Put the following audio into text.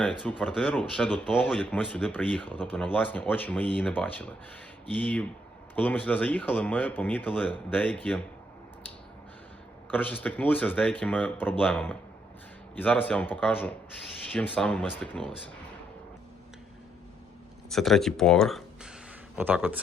Цю квартиру ще до того, як ми сюди приїхали. Тобто на власні очі ми її не бачили. І коли ми сюди заїхали, ми помітили деякі. Коротше, стикнулися з деякими проблемами. І зараз я вам покажу, з чим саме ми стикнулися. Це третій поверх. Отак от.